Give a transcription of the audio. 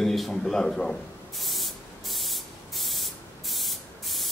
Is from below as well.